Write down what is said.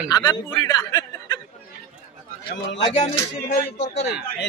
ଆବେ ପୁରୀଟା। ଆଜ୍ଞା, ମିର୍ଚି ଭାଇ ତରକାରୀ।